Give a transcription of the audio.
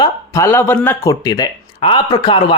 ಫಲವನ್ನ ಕೊಟ್ಟಿದೆ. ಆ ಪ್ರಕಾರವಾಗಿ.